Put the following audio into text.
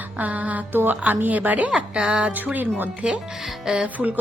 তো আমি এবারে একটা ঝুড়ির মধ্যে ফুলকপি।